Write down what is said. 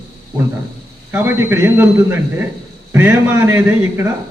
ఉంటారు. కాబట్టి ఇక్కడ ఏం జరుగుతుందంటే ప్రేమ అనేది ఇక్కడ.